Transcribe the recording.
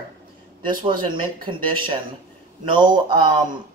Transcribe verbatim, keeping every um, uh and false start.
This was in mint condition. No um,